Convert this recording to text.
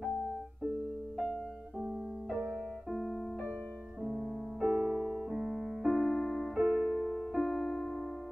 (no speech)